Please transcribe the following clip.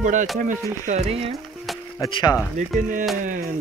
बड़ा अच्छा महसूस कर रहे हैं। अच्छा। लेकिन।